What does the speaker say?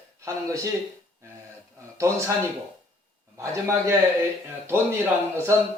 하는 것이 돈산이고, 마지막에 돈이라는 것은